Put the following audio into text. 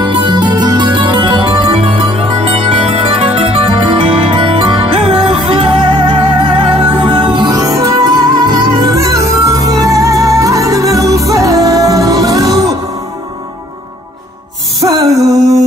Fado.